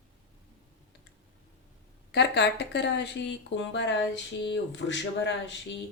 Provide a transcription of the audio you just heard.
ಕರ್ಕಾಟಕ ರಾಶಿ, ಕುಂಭರಾಶಿ, ವೃಷಭ ರಾಶಿ.